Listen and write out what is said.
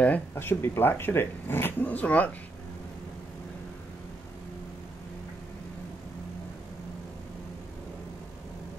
Yeah. That shouldn't be black, should it? Not so much.